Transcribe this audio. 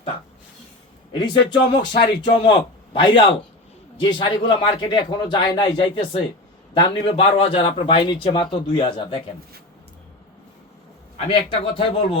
এটি হচ্ছে চমক শাড়ি, চমক ভাইরাল। যে শাড়িগুলো মার্কেটে এখনো যায় নাই, যাইতেছে, দাম নিবে 12,000, আপনার ভাই নিচ্ছে মাত্র 2000। দেখেন, আমি একটা কথাই বলবো।